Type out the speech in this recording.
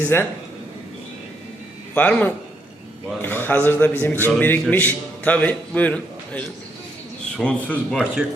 Sizden var mı? Var var. Hazırda bizim için Okuyalım birikmiş. Tabii buyurun. Buyurun. Sonsuz bahçe.